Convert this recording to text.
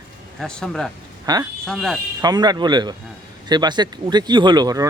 হ্যাঁ, সম্রাট। হ্যাঁ, সম্রাট। সম্রাট বলে। হ্যাঁ। সেই বাসে উঠে কি হলো ঘটনা?